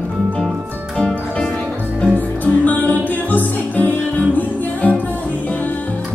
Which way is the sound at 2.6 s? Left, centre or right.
Left.